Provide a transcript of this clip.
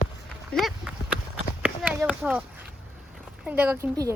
네. 근데 이제부터 내가 김피디.